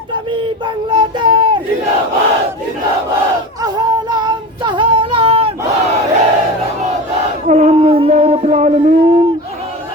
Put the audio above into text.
ইসলামী বাংলাদেশ জিন্দাবাদ, জিন্দাবাদ। আহলান সাহলান। আলহামদুলিল্লাহ রাব্বিল আলামিন।